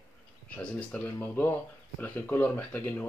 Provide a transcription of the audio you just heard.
مش عايزين نستبق الموضوع، ولكن كولر محتاج انه.